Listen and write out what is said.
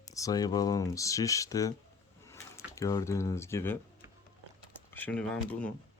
Sayı balonumuz şişti. Gördüğünüz gibi. Şimdi ben bunu